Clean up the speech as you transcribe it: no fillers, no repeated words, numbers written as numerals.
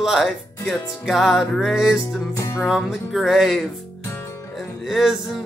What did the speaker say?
Life gets, God raised him from the grave. And isn't